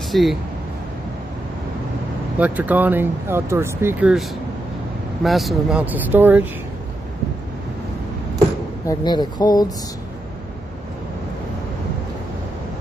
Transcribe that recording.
See electric awning, outdoor speakers, massive amounts of storage, magnetic holds.